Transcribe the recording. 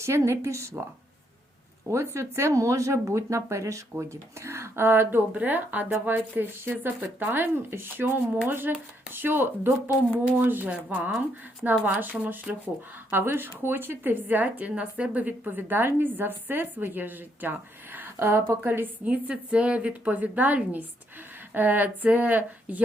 Ще не пішла. Ось це може бути на перешкоді. Добре, а давайте ще запитаємо, що допоможе вам на вашому шляху. А ви ж хочете взяти на себе відповідальність за все своє життя. По колісниці це відповідальність. Це